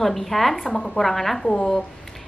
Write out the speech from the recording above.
Kelebihan sama kekurangan aku.